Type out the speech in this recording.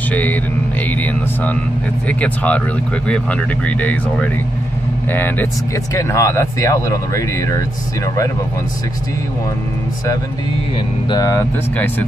Shade and 80 in the sun. It gets hot really quick. We have 100-degree days already, and it's getting hot. That's the outlet on the radiator. It's, you know, right above 160, 170, and this guy sits